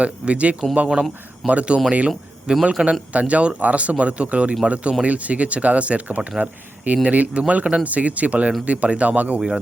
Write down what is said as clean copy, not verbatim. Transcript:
விஜய் கும்பகோணம் மருத்துவமனையிலும் விமல்கண்ணன் தஞ்சாவூர் அரசு மருத்துவக் கல்லூரி மருத்துவமனையில் சிகிச்சைக்காக சேர்க்கப்பட்டனர். இந்நிலையில் விமல்கண்ணன் சிகிச்சை பலனின்றி பரிதாபமாக உயிரிழந்தார்.